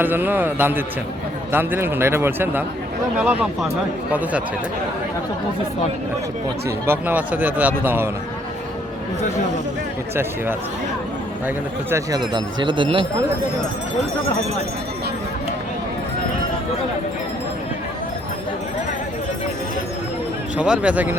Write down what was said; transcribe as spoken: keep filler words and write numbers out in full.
জন্য দাম দিচ্ছেন, দাম দিলেন কোনটা? এটা বলছেন দাম? মেলা দাম পায় ভাই। কত চাচ্ছে এটা? একশো পঁচিশ। একশো পঁচিশ। বকনা বাচ্চা দিয়ে এত এত দাম হবে না। পঁচাশি হাজার। পঁচাশি। আচ্ছা ভাই, কিন্তু পঁচাশি হাজার দাম দিচ্ছে। এটা দেন না। সবার বেচা কিনা।